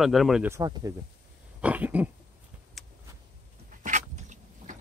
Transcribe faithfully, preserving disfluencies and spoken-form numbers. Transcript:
내일 모레 이제 수확해야죠.